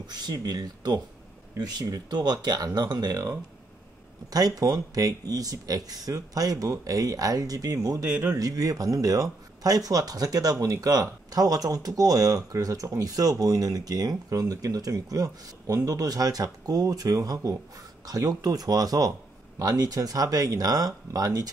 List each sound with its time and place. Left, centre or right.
0.0 s speech: right
4.3 s speech: right
8.1 s speech: right
8.4 s speech: right